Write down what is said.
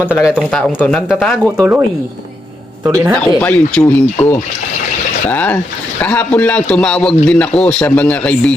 Talaga itong taong to. Nagtatago tuloy. Tuloy natin. Ko pa yung tiyuhin ko. Ha? Kahapon lang tumawag din ako sa mga kaibigan.